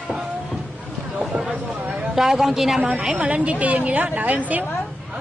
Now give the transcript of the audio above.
Rồi còn chị nào mà hồi nãy mà lên dây chuyền gì đó, đợi em xíu.